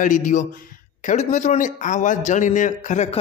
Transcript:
દો. ખેડૂત મિત્રોની આ વાત જાણીને ખરેખર.